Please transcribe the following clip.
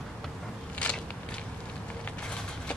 (no speech)